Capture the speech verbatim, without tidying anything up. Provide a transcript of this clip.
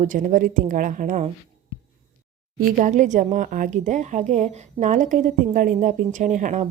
ಜನವರಿ ತಿಂಗಳ ಹಣ ಈಗಾಗಲೇ ಜಮಾ ಆಗಿದೆ. ಹಾಗೆ ನಾಲ್ಕೈದು ತಿಂಗಳಿಂದ ಪಿಂಚಣಿ ಹಣ.